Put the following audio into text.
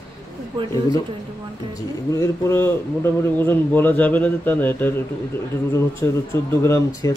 এগুলো জি, এগুলো এরপরও মোটামুটি ওজন বলা যাবে না যে তা না, এটার ওজন হচ্ছে 14 গ্রাম।